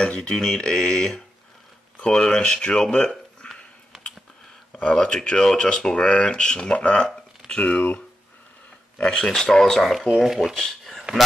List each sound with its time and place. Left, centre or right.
0.0 s speech: centre
4.9 s speech: centre
7.1 s a sound: centre
8.9 s speech: left
9.3 s speech: centre